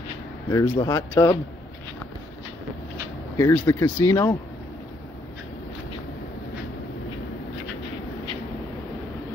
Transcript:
There's the hot tub. Here's the casino.